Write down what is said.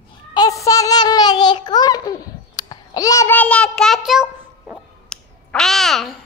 السلام عليكم. لا بركاته.